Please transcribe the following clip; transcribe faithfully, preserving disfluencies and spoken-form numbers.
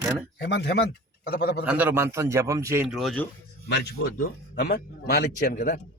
హేమంత్ హేమంత్ పద పద పద. అందరూ మంత్రం జపం చేయని రోజు మర్చిపోవద్దు అమ్మ. మాలిచ్చాను కదా.